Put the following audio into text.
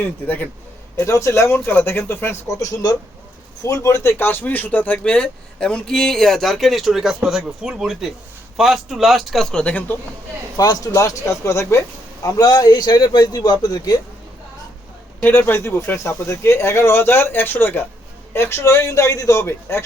নিতে দেখেন, এটা হচ্ছে লেমন কালার। দেখেন তো ফ্রেন্ডস কত সুন্দর, ফুল বডিতে কাশ্মীরি সুতা থাকবে, এমনকি জারকেন স্টোনের কাজ করা থাকবে। ফুল বডিতে first to last কাজ করা, দেখেন তো first to last কাজ করা থাকবে। আমরা এই শাড়িটার প্রাইস দিব আপনাদেরকে, শাড়িটার প্রাইস দিব ফ্রেন্ডস আপনাদেরকে 11,100 টাকা। 100 টাকা কিন্তু আগে দিতে হবে।